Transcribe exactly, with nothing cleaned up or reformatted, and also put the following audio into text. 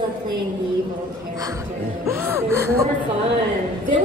Love playing evil characters. They're more fun.